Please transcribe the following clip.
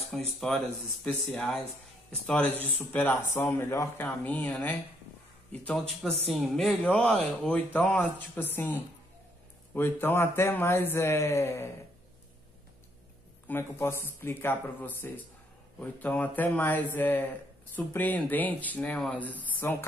Com histórias especiais, histórias de superação melhor que a minha, né? Então, tipo assim, melhor, ou então, tipo assim, ou então até mais, como é que eu posso explicar para vocês? Ou então até mais surpreendente, né? São